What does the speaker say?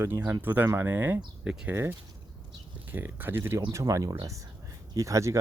한 2달 만에 이렇게 가지들이 엄청 많이 올랐어요. 이 가지가.